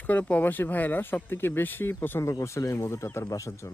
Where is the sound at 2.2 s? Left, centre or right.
Left.